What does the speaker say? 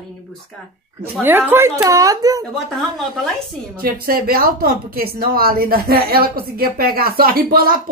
Aline buscar. Minha coitada. Eu botava uma nota lá em cima. Tinha que ser bem autônomo, porque senão a Alina, ela conseguia pegar só a riba lá.